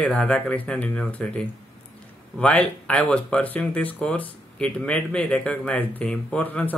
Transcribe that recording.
Radhakrishnan University. While I was pursuing this course, it made me recognize the importance